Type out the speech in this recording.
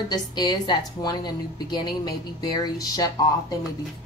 This is that's wanting a new beginning may be very shut off. They may be